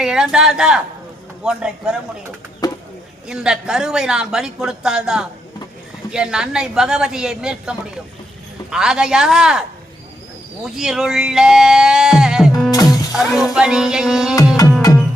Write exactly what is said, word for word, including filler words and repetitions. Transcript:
இழந்தால்தான் ஒன்றை பெற முடியும். இந்த கருவை நான் பலி கொடுத்தால்தான் என் அன்னை பகவதியை மீட்க முடியும். ஆகையால் உயிருள்ள அருபலியை.